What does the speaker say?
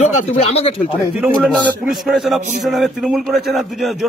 তুমি আমাকে ঠেলছো। তৃণমূলের নামে পুলিশ করেছে না, পুলিশের নামে তৃণমূল করেছে না, দুজনে।